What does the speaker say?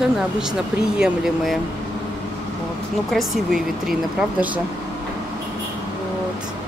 Цены обычно приемлемые. Вот. Ну, красивые витрины, правда же? Вот.